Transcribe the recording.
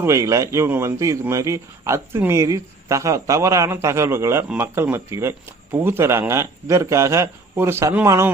இவங்க வந்து இது மாதிரி அத்துமீறி தவறான தகவல்களை மக்கள் மத்தியில் புகுத்துறாங்க. இதற்காக ஒரு சன்மானம்.